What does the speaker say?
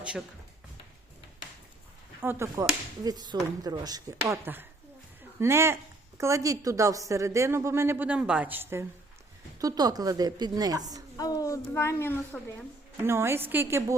Отако відсунь трошки. Отак. Не кладіть туди всередину, бо ми не будемо бачити. Тут клади під низ. А 2 мінус 1. Ну і скільки буде?